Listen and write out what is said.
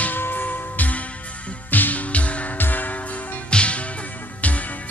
(no speech)